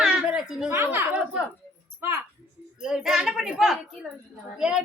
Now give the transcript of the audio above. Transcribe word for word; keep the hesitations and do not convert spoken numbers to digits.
வா. அண்ணன் பண்ணி போ.